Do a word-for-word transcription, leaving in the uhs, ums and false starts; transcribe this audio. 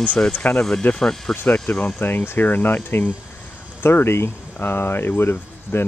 So it's kind of a different perspective on things. Here in nineteen thirty, uh, it would have been